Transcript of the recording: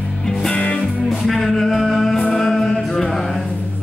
Canada Dry.